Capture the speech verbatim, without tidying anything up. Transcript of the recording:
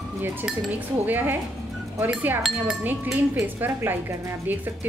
ये अच्छे से मिक्स हो गया है और इसे आपने अब अपने क्लीन फेस पर अप्लाई करना है। आप देख सकते